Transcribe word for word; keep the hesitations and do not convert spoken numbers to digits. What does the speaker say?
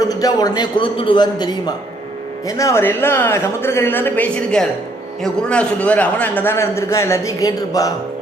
வந்துட்டா உடனே குளிர்ந்துடுவார்னு தெரியுமா? ஏன்னா அவர் எல்லாம் சமுத்திரக்கரையில் தானே பேசியிருக்கார். எங்கள் குருநாதர் சொல்லுவார், அவனும் அங்கே தானே இருந்திருக்கான், எல்லாத்தையும் கேட்டிருப்பான்.